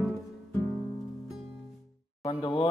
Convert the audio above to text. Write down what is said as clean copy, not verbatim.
Quando vuoi.